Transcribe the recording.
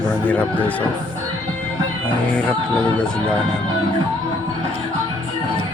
Sobrang hirap guys, oh. Ang hirap talaga guys ang daanan.